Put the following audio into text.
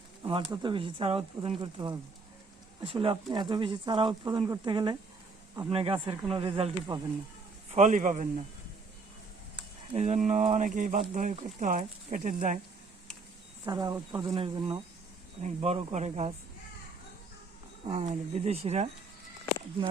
আমার তত বেশি চারা উৎপাদন করতে পারবো। আসলে আপনি এত বেশি চারা উৎপাদন করতে গেলে আপনি গাছের কোনো রেজাল্টই পাবেন না, ফলই পাবেন না। এই জন্য অনেকেই বাধ্য হয়ে করতে হয় পেটের দায় চারা উৎপাদনের জন্য অনেক বড় করে গাছ। আর বিদেশিরা আপনার।